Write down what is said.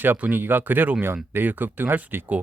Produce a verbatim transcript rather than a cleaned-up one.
분위기가 그대로면 내일 급등할 수도 있고.